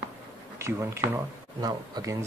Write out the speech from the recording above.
Q1 Q0. Now again